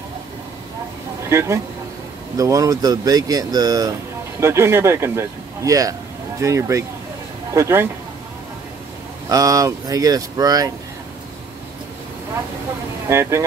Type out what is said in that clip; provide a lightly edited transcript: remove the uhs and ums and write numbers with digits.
Excuse me? The one with the bacon, the... The Junior Bacon Bits. Yeah, Junior Bacon. To drink? Can I get a Sprite? Anything